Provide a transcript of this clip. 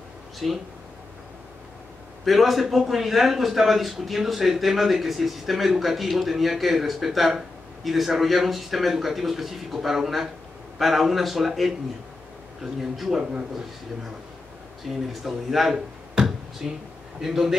¿Sí? Pero hace poco en Hidalgo estaba discutiéndose el tema de que si el sistema educativo tenía que respetar y desarrollar un sistema educativo específico para una sola etnia, los Ñanjú, alguna cosa así se llamaba, ¿sí? En el estado de Hidalgo, ¿sí? En donde